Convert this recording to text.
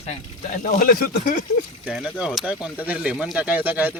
चायनावालेच होतं. चायनाचा होता कोणता तरी लेमन का काय असा काय.